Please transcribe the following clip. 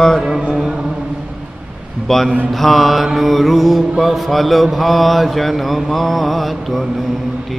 Karma bandhanurupa phalabhajanamatnoti.